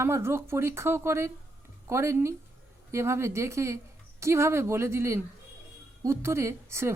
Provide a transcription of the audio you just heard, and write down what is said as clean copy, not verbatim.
আমার রোগ পরীক্ষাও করেননি, এভাবে দেখে কিভাবে বলে দিলেন? উত্তরে শ্রী।